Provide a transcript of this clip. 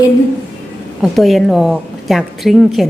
เอาตัว N ออกจาก trinken.